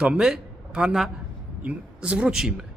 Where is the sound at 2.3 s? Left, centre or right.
Centre.